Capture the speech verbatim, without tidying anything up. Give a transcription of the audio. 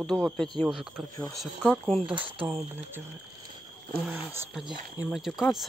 Опять ежик приперся. Как он достал, блядь, уже. Ой, господи. И матюкаться.